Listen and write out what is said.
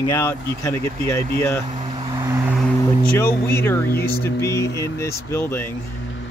Out, you kind of get the idea. But Joe Weider used to be in this building.